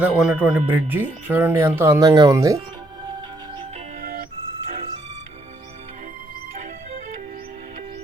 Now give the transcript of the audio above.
ఉన్నటువంటి బ్రిడ్జి చూడండి, ఎంతో అందంగా ఉంది.